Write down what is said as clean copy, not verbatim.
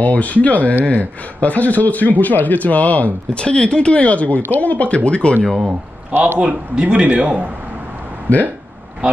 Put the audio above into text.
신기하네. 사실 저도 지금 보시면 아시겠지만 책이 뚱뚱해가지고 이 검은 옷밖에 못 입거든요. 아, 그거 리블이네요. 네? 아,